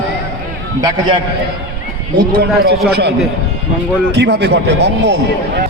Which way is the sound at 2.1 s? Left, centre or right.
Right.